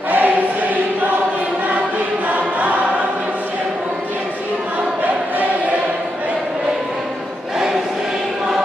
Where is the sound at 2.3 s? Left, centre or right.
Right.